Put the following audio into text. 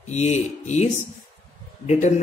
A is determinant.